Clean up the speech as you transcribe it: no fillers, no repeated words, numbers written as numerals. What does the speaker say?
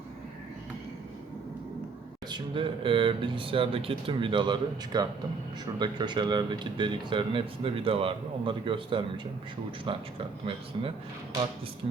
Şimdi bilgisayardaki tüm vidaları çıkarttım. Şurada köşelerdeki deliklerin hepsinde vida vardı. Onları göstermeyeceğim. Şu uçtan çıkarttım hepsini. Hard diskim.